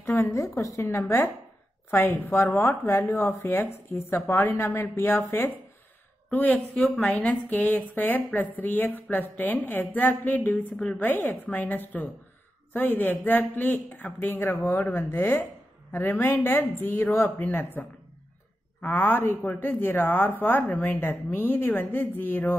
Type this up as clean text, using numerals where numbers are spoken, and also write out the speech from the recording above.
Next வந்து question number 5. For what value of x is the polynomial p of x 2x cube minus kx square plus 3x plus 10 exactly divisible by x minus 2? So இது exactly அப்படிங்கிற word வந்து reminder 0 அப்படின்னு அர்த்தம். R equal to 0, R for remainder, மீதி வந்து 0.